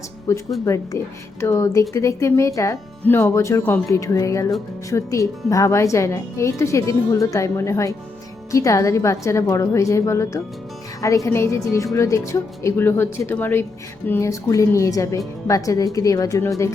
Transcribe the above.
পুচকুর birthday. তো দেখতে দেখতে মেয়েটা 9 বছর কমপ্লিট হয়ে গেল। সত্যি ভাবাই যায় না, এই তো সেদিন হলো তাই মনে হয়। কি তাড়াতাড়ি বাচ্চারা বড় হয়ে যায় বলো তো। আর এখানে এই যে জিনিসগুলো দেখছো, এগুলো হচ্ছে তোমার ওই স্কুলে নিয়ে যাবে বাচ্চাদেরকে দেওয়ার জন্য ওদের।